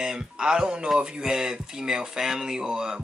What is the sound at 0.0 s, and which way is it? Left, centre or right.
Speech, centre.